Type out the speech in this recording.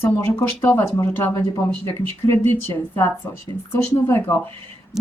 Co może kosztować, może trzeba będzie pomyśleć o jakimś kredycie za coś, więc coś nowego.